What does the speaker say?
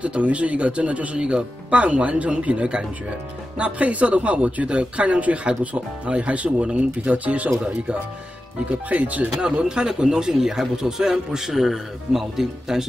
这等于是一个真的就是一个半完成品的感觉。那配色的话，我觉得看上去还不错啊，也还是我能比较接受的一个配置。那轮胎的滚动性也还不错，虽然不是铆钉，但是。